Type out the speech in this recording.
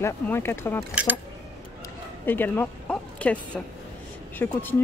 Là, moins 80% également en caisse. Je continue.